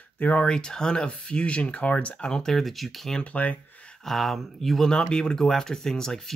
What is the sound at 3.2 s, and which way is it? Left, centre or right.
Speech, left.